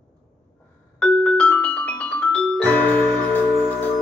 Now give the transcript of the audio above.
(no speech)